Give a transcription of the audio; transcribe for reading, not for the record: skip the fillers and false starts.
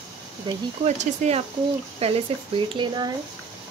दही को अच्छे से आपको पहले से फेंट लेना है।